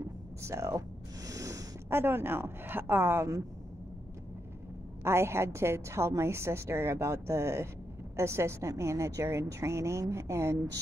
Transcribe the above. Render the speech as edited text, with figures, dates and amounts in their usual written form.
So I don't know. I had to tell my sister about the assistant manager in training, and